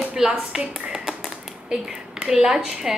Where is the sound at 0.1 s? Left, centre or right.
Right.